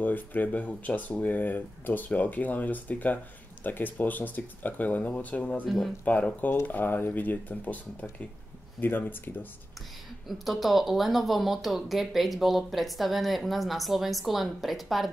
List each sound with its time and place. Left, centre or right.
0.0 s speech: left
10.2 s speech: centre